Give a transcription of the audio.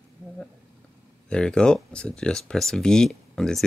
There you go. So just press V, and this